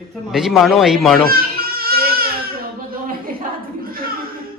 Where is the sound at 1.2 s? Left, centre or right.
Right.